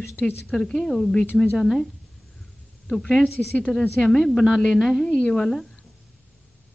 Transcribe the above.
Stitch करके और बीच में जाना है। तो फ्रेंड्स इसी तरह से हमें बना लेना है ये वाला।